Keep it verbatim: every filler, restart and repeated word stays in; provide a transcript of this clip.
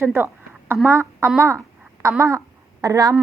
అమ్మా అమ్మా అమ్మా రామ్.